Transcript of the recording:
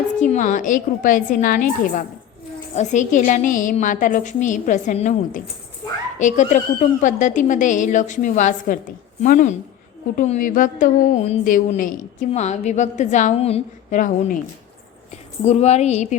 किंवा 1 रुपयाचे नाणे ठेवावे. असे केल्याने माता लक्ष्मी प्रसन्न होते. एकत्र कुटुंब पद्धतीमध्ये लक्ष्मी वास करते, म्हणून कुटुंब विभक्त होऊन देऊ नये किंवा विभक्त जाऊन राहू नये. गुरुवारी.